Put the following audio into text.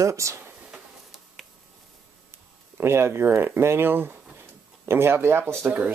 Oops. We have your manual, and we have the Apple stickers.